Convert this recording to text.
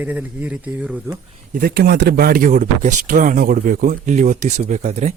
ಏರಿಯಾದಲ್ಲಿ ಈ ರೀತಿ ಇರುವುದು. ಇದಕ್ಕೆ ಮಾತ್ರ ಬಾಡಿಗೆ ಕೊಡಬೇಕು, ಎಕ್ಸ್ಟ್ರಾ ಹಣ ಕೊಡಬೇಕು ಇಲ್ಲಿ ಒತ್ತಿಸಬೇಕಾದ್ರೆ.